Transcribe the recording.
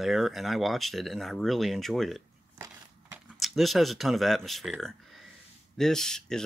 There, and I watched it, and I really enjoyed it. This has a ton of atmosphere. This is